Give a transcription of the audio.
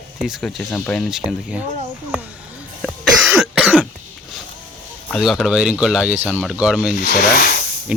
తీసుకొచ్చేసాం పైనుంచి కిందకి. అదిగో అక్కడ వైరింగ్ కూడా లాగేసాం అనమాట. గోడ మీద చూసారా?